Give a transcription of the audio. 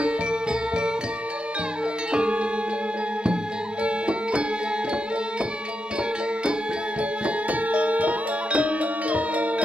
(no speech)